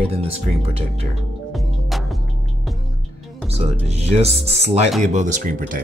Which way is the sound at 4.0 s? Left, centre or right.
Right.